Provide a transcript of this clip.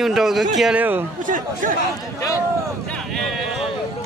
Nyuj nrau kawg kiag li.